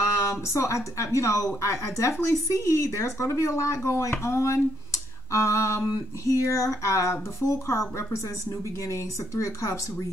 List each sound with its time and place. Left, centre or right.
0.2 s speech: left
9.3 s speech: left